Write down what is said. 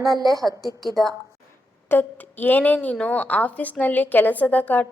ಕಣ್ಣಲ್ಲೇ ಹತ್ತಿಕ್ಕಿದ. ತತ್ ಏನೇ ನೀನು, ಆಫೀಸಿನಲ್ಲಿ ಕೆಲಸದ ಕಾಟ.